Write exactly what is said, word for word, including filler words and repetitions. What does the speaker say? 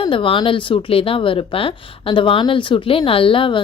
அந்த வானல் சூட்லேயே தான் வறுப்பேன். அந்த வானல் சூட்லேயே நல்லா.